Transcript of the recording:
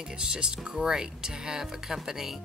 It's just great to have a company.